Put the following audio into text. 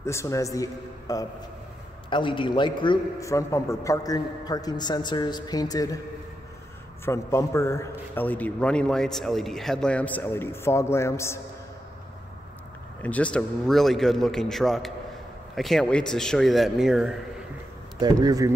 This one has the LED light group, front bumper parking sensors painted, front bumper, LED running lights, LED headlamps, LED fog lamps, and just a really good looking truck. I can't wait to show you that mirror, that rear view.